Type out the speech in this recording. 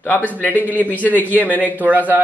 तो आप इस प्लेटिंग के लिए पीछे देखिए, मैंने एक थोड़ा सा